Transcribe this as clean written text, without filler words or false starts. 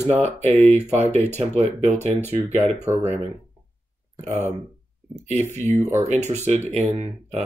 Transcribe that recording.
Not a 5-day template built into guided programming. If you are interested in